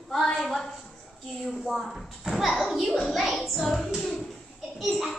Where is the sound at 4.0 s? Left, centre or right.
Centre.